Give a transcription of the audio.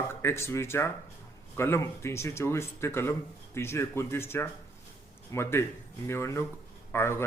XVच्या कलम 324 ते कलम 329च्या मध्ये निवडणूक आयोगाने.